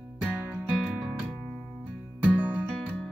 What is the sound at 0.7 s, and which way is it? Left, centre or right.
Music, centre.